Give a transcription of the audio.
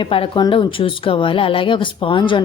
పడకుండా చూసుకోవాలి. అలాగే ఒక స్పాంజ్.